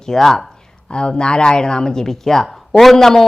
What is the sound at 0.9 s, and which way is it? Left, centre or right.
Speech, left.